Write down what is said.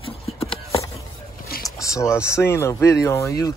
So I seen a video on YouTube.